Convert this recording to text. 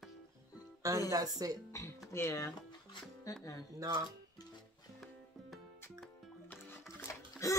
And that's it. Yeah. Mm-mm. No.